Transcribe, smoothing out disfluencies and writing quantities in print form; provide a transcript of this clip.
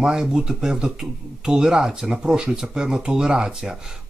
Має бути певна толерація, напрошується певна толерація.